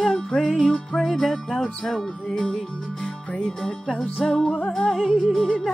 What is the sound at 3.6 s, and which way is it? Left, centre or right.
Music, centre.